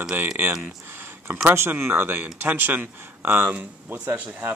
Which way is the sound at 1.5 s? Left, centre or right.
Right.